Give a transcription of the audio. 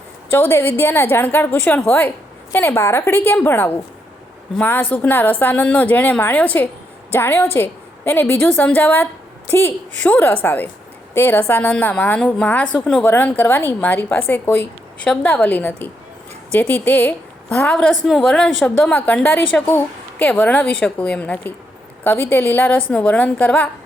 ચૌદે વિદ્યાના જાણકાર કુશળ હોય તેને બારખડી કેમ ભણાવવું? મહાસુખના રસાનંદનો જેણે માણ્યો છે, જાણ્યો છે, તેને બીજું સમજાવવાથી શું રસ આવે? તે રસાનંદના મહાસુખનું વર્ણન કરવાની મારી પાસે કોઈ શબ્દાવલી નથી, જેથી તે ભાવરસનું વર્ણન શબ્દોમાં કંડારી શકું કે વર્ણવી શકું એમ નથી. કવિ તે લીલારસનું વર્ણન કરવા.